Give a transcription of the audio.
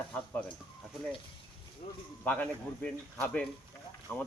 স্বাদ পাবেন। আসলে বাগানে ঘুরবেন, খাবেন। আমাদের।